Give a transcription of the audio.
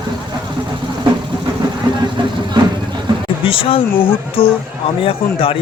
বিশাল মুহূর্ত, আমি এখন দাঁড়িয়ে।